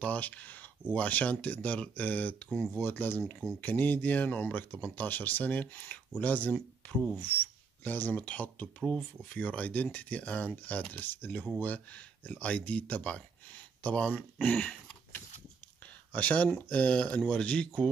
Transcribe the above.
وعشان تقدر تكون vote لازم تكون Canadian وعمرك 18 سنة، ولازم proof، لازم تحط proof of your identity and address اللي هو ال ID تبعك. طبعا عشان نورجيكم.